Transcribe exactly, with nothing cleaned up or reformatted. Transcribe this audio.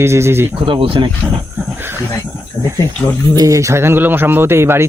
জি জি জি। কথা বলছে নাকি? দেখছেন? এই এই শয়তানগুলো সম্ভবত এই বাড়ি।